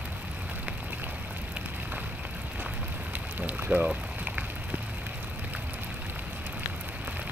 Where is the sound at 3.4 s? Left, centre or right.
Right.